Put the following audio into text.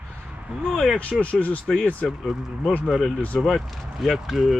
Ну, а якщо щось остається, можна реалізувати як.